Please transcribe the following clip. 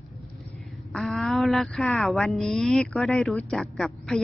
เอาละค่ะ วันนี้ก็ได้รู้จักกับพ